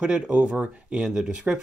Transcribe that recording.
Put it over in the description.